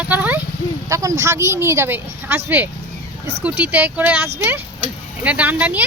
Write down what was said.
দরকার হয় তখন ভাগিয়ে নিয়ে যাবে, আসবে স্কুটিতে করে আসবে, একটা ডান্ডা নিয়ে।